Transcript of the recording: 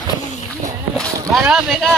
ಬಾರೋ ಬೇಗ.